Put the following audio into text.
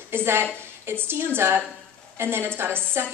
Is that it stands up and then it's got a second.